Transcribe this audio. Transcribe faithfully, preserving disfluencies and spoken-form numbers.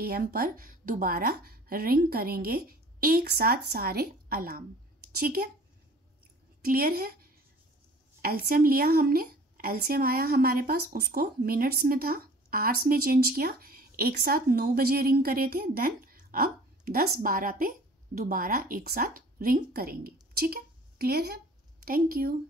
M पर दोबारा ring करेंगे एक साथ सारे अलार्म। ठीक है, क्लियर है। L C M लिया हमने, L C M आया हमारे पास, उसको मिनट्स में था, आवर्स में चेंज किया, एक साथ नौ बजे रिंग करे थे, then अब दस बारह पे दोबारा एक साथ रिंग करेंगे। ठीक है, क्लियर है, thank you.